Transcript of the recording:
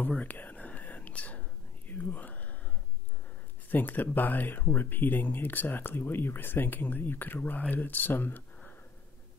Over again, and you think that by repeating exactly what you were thinking that you could arrive at some.